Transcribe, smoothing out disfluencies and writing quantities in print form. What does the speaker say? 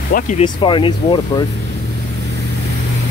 Lucky this phone is waterproof.